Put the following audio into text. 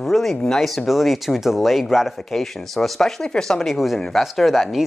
Really nice ability to delay gratification. So especially if you're somebody who's an investor that needs